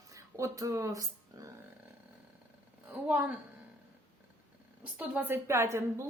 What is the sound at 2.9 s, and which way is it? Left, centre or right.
Speech, right.